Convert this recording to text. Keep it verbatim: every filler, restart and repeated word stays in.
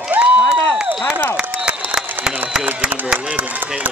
Time out, time out. And off goes to number eleven, Kayla.